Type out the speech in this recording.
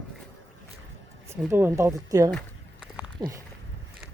Txhuv ntuj ntau tiag tiag.